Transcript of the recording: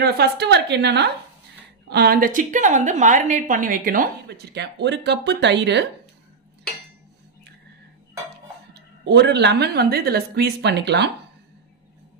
என்னோட first work என்னன்னா, அந்த சிக்கனை வந்து மேரினேட் பண்ணி வைக்கணும். வச்சிருக்கேன். ஒரு கப்பு தயிர், ஒரு லெமன் வந்து இதில் ஸ்குவீஸ் பண்ணிக்கலாம்.